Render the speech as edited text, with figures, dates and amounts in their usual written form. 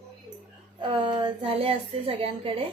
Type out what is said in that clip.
झाले असतील सगळ्यांकडे.